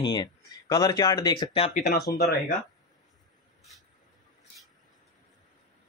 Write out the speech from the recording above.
नहीं है। Colour chart देख सकते हैं आप कितना सुंदर रहेगा।